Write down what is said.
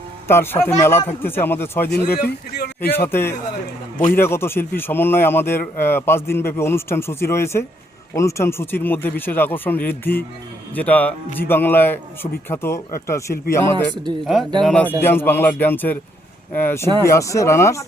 তার সাথে মেলা থাকতেছে আমাদের 6 দিন ব্যাপী। এই সাথে বহিরাগত শিল্পী সমন্বয়ে আমাদের 5 দিন ব্যাপী অনুষ্ঠান সূচি রয়েছে। অনুষ্ঠান সূচির মধ্যে বিশেষ আকর্ষণ ঋদ্ধি, যেটা জি বাংলায় সুবিখ্যাত একটা শিল্পী আমাদের, হ্যাঁ, রানার্স ড্যান্স বাংলার ড্যান্সের শিল্পী আসছে, রানার্স।